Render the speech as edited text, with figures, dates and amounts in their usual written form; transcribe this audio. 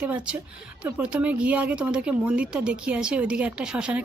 পাচ্ছ। তো প্রথমে গিয়ে আগে তোমাদেরকে মন্দিরটা দেখিয়ে আসি। ওইদিকে একটা শ্মশানের।